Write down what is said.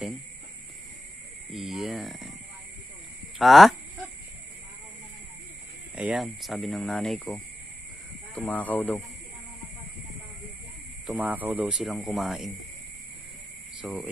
Yan. Ha? Ayan, sabi ng nanay ko, tumakaw daw. Tumakaw daw silang kumain. So,